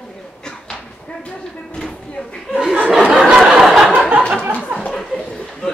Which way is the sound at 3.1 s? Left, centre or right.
Centre.